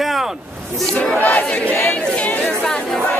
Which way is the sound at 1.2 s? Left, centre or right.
Left.